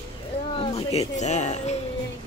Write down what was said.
I might get that.